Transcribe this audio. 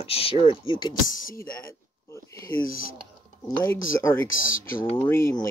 Not sure if you can see that, but his legs are extremely